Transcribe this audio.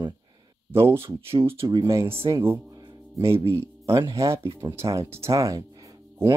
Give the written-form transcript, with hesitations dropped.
Those who choose to remain single may be unhappy from time to time, going